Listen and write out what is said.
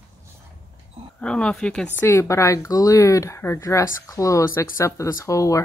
I don't know if you can see, but I glued her dress closed except for this hole where